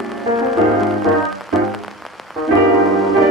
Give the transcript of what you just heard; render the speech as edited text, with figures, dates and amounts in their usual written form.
(no speech)